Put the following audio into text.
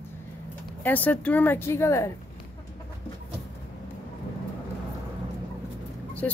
Essa turma aqui, galera. Vocês